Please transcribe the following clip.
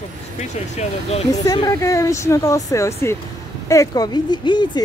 Mi sembra che è vicino Colosseo, sì. Ecco, vidite?